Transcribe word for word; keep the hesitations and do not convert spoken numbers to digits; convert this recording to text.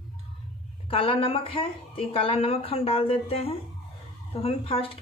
काला नमक है तो ये काला नमक हम डाल देते हैं। तो हम फास्ट।